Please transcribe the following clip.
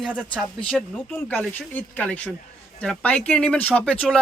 2026-এর নতুন collection, Eid collection. যারা পাইকারি নেবেন শপে চলে।